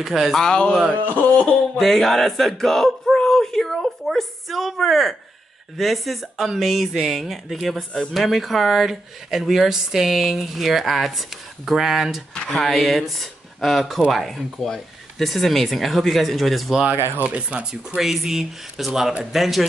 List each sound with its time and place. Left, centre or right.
0.0 s speech: centre
0.3 s speech: centre
1.0 s a sound: left
1.8 s speech: centre
17.2 s speech: right
17.6 s speech: centre